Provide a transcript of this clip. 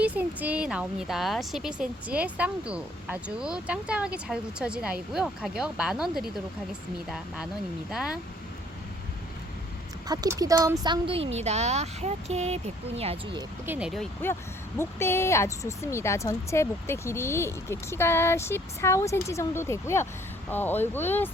12cm 나옵니다. 12cm의 쌍두 아주 짱짱하게 잘 붙여진 아이고요. 가격 10,000원 드리도록 하겠습니다. 10,000원입니다. 파키피덤 쌍두입니다. 하얗게 백분이 아주 예쁘게 내려 있고요. 목대 아주 좋습니다. 전체 목대 길이 이렇게 키가 14, 5cm 정도 되고요. 얼굴